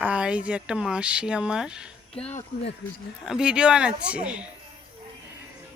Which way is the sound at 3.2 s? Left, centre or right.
Centre.